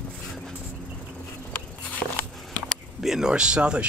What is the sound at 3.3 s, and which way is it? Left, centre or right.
Speech, centre.